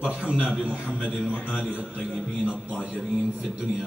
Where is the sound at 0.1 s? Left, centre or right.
Right.